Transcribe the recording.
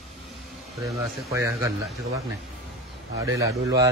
Đây em sẽ quay gần lại cho các bác này. Đây là đôi loa.